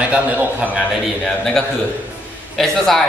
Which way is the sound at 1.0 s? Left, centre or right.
Centre.